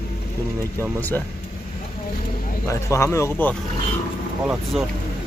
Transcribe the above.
Ko'rinayotgan bo'lsa, magnitofon hamma yo'g'i bor. Holati zo'r.